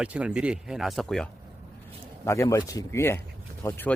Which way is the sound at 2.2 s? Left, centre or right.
Centre.